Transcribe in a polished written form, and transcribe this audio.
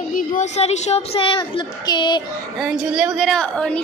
भी बहुत सारी शॉप्स हैं, मतलब के झूले वगैरह और।